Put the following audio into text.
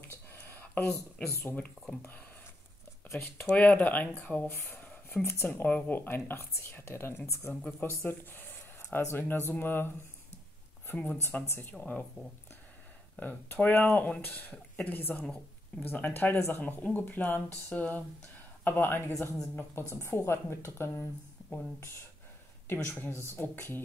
Also ist es so mitgekommen. Recht teuer der Einkauf. 15,81 Euro hat er dann insgesamt gekostet. Also in der Summe 25 Euro. Teuer und etliche Sachen noch, wir sind ein Teil der Sachen noch umgeplant, aber einige Sachen sind noch bei uns im Vorrat mit drin und dementsprechend ist es okay.